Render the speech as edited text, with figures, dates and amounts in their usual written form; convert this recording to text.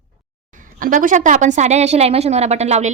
आणि बघू शकता आपण साध्या या शिलाई मशीनवर बटन लावलेले.